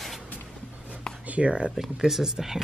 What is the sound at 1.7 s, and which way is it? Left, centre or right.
Speech, centre.